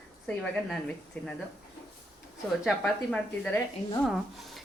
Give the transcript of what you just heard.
So ಇವಾಗ non veg ತಿನ್ನೋದು. So chapati ಮಾಡ್ತಿದ್ದಾರೆ ಇನ್ನು.